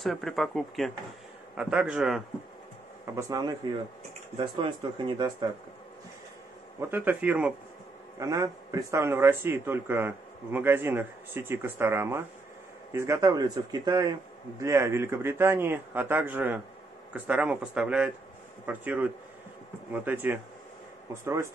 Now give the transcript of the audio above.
При покупке, а также об основных ее достоинствах и недостатках. Вот эта фирма, она представлена в России только в магазинах сети Касторама, изготавливается в Китае для Великобритании, а также Касторама поставляет, импортирует вот эти устройства.